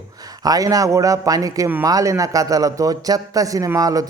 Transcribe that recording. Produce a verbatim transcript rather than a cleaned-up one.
అయినా కూడా పనికి మాలిన కథలతో చెత్త సినిమాలు.